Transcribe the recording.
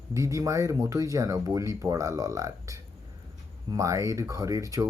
দিদিমায়ের মতোই যেন বলি পড়া ললাট। মায়ের ঘরের।